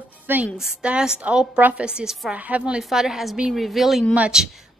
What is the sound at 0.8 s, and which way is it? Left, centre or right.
A woman's voice, right.